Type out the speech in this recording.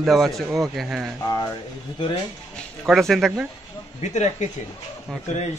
দেওয়া আছে। ওকে, হ্যাঁ। আর এর ভিতরে কয়টা চেন থাকবে? ভিতরে একটি চেন, ভিতরে।